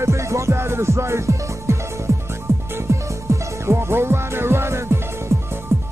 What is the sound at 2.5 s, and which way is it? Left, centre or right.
Music, right.